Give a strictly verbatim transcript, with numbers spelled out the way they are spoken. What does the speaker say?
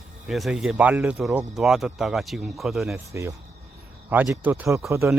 그래서 이게 마르도록 놔뒀다가 지금 걷어냈어요. 아직도 더 걷어내.